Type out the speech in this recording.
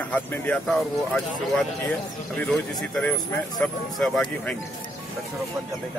हाथ में लिया था और वो आज शुरुआत की है। अभी रोज इसी तरह उसमें सब सहभागी होंगे। वृक्षारोपण करने का।